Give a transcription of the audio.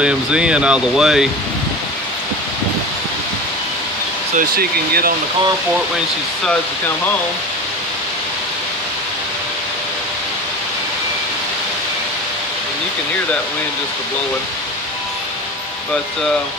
Limbs in out of the way so she can get on the carport when she decides to come home. And you can hear that wind just a blowing. But